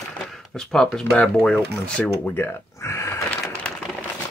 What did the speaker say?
Let's pop this bad boy open and see what we got.